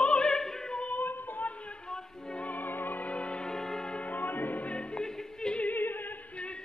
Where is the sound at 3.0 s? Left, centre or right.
Left.